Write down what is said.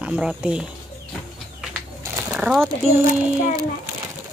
Mam roti. Roti.